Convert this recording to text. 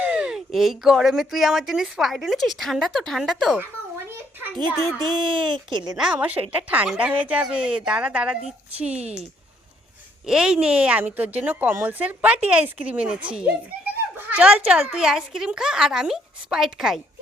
এই গরমে তুই আমার জন্য স্প্রাইট এনেছিস? ঠান্ডা তো, ঠান্ডা তো। অনেক ঠান্ডা। দে দে দে, খেলে না আমার শরীরটা ঠান্ডা হয়ে যাবে। দাঁড়া দাঁড়া দিচ্ছি। এই নে, আমি তোর জন্য কমলসের বাটি আইসক্রিম এনেছি। চল চল, তুই আইসক্রিম খা আর আমি স্প্রাইট খাই।